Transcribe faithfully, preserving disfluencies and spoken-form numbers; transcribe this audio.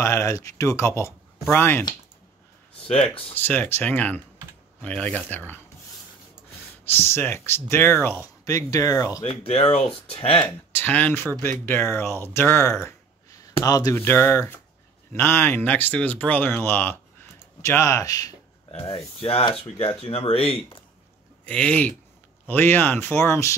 I do a couple. Brian. Six. Six. Hang on. Wait, I got that wrong. Six. Daryl. Big Daryl. Big Daryl's ten. Ten for Big Daryl. Durr. I'll do Durr. Nine next to his brother-in-law. Josh. All right, Josh, we got you number eight. Eight. Leon, Forum.